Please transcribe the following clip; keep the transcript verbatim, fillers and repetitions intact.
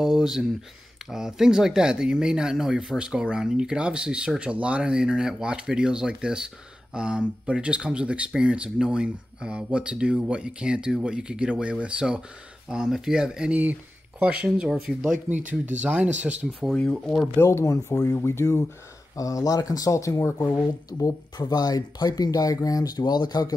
And uh, things like that that you may not know your first go around. And you could obviously search a lot on the internet, watch videos like this, um, but it just comes with experience of knowing uh, what to do, what you can't do, what you could get away with. So um, if you have any questions, or if you'd like me to design a system for you or build one for you, we do uh, a lot of consulting work where we'll, we'll provide piping diagrams, do all the calculations.